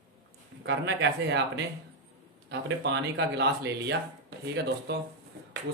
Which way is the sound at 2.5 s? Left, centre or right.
Right.